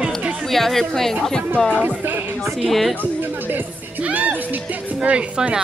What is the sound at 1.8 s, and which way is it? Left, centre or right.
Speech, right.